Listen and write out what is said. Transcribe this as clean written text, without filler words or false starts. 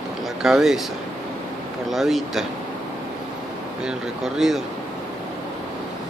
Por la cabeza, por la vita. ¿Ven el recorrido?